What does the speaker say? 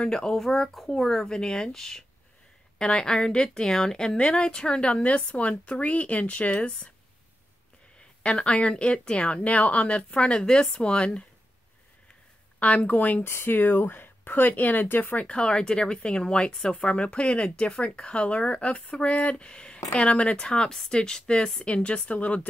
Over 1/4 of an inch, and I ironed it down, and then I turned on this one 3 inches and ironed it down. Now on the front of this one, I'm going to put in a different color. I did everything in white so far. I'm going to put in a different color of thread, and I'm going to top stitch this in just a little.